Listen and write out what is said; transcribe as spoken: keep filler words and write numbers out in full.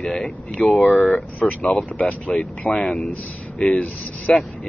Your first novel, The Best Laid Plans, is set